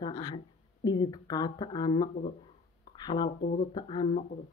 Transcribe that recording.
Ahay dhidid qaata aan noqdo, xalaal quudata aan noqdo.